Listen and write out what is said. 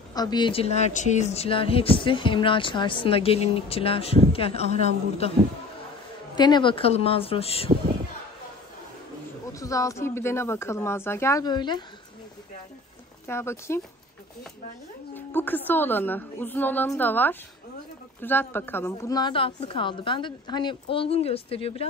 Abiyeciler, çeyizciler hepsi Emral Çarşısı'nda, gelinlikçiler. Gel Ahram burada. Dene bakalım Azroş. Şu 36'yı bir dene bakalım Azra. Gel böyle. Gel bakayım. Bu kısa olanı. Uzun olanı da var. Düzelt bakalım. Bunlar da atlı kaldı. Ben de hani olgun gösteriyor biraz.